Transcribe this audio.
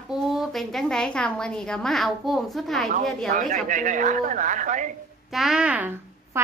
ปู่เป็นจังใดค่ะ มื้อนี้ก็มาเอาโค้งสุดท้ายเทื่อเดียวเลยค่ะปู่ ได้ ได้ อ่านไป อ่านไป จ้า